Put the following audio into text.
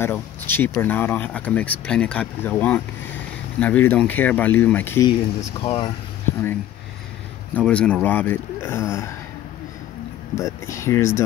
It's cheaper now. I can make plenty of copies I want, and I really don't care about leaving my key in this car. I mean, nobody's gonna rob it. But here's the